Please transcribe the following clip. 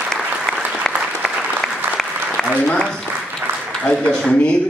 Además, hay que asumir